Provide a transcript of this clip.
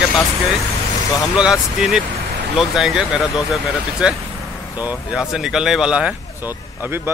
के पास के। तो हम लोग आज तीन ही लोग जाएंगे, मेरा दोस्त है मेरे पीछे। तो यहाँ से निकलने ही वाला है। तो अभी।